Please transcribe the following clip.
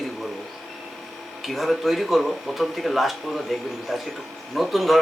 করব, কিভাবে তৈরি করব প্রথম থেকে লাস্ট পর্যন্ত দেখবেন। কিন্তু আজকে একটু নতুন ধরনের।